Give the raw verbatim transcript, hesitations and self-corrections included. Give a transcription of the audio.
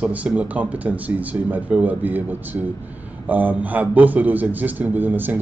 Sort of similar competencies, so you might very well be able to um, have both of those existing within a single.